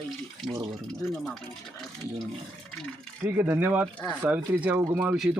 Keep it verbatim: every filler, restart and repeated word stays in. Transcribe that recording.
बरोबर. जुनं महाबळेश्वर. जुनं. ठीक आहे, धन्यवाद. सावित्रीच्या उगमाविषयी.